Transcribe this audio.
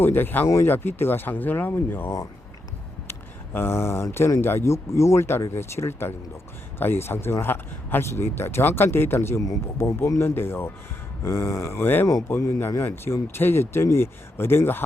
이제 향후 이제 비트가 상승을 하면요. 저는 이제 6월 달에서 7월 달 정도까지 상승을 할 수도 있다. 정확한 데이터는 지금 못 뽑는데요. 왜 못 뽑느냐면 지금 최저점이 어딘가.